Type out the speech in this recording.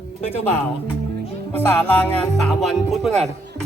เพื่อนเจ้าบ่าว อุตส่าห์ลางาน3 วันพุธพฤหัส